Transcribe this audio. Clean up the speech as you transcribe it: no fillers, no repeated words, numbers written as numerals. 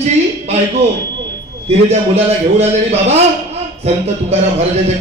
बायको तिने त्या मुलाला घेऊन आले आणि बाबा संत तुकाराम महाराजांच्या.